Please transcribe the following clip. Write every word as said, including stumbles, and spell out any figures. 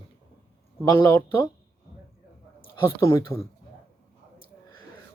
বাংলা অর্থ হস্তমৈথুন।